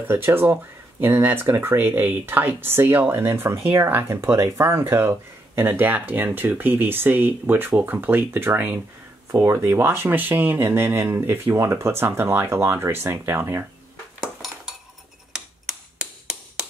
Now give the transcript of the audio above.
A chisel, and then that's going to create a tight seal, and then from here I can put a Fernco and adapt into PVC, which will complete the drain for the washing machine, and then if you want to put something like a laundry sink down here.